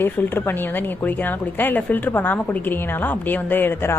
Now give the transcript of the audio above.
Filter பண்ணி வந்து நீங்கள் குடிக்கிறனாலும் குடிக்கலாம், இல்லை ஃபில்ட்ரு பண்ணாமல் குடிக்கிறீங்கனாலும் அப்படியே வந்து எடுத்து.